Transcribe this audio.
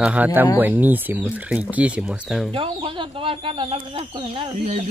Ajá, están buenísimos, riquísimos están. Yo un consejo te voy a dar, Carla, no aprendas a cocinar. Sí,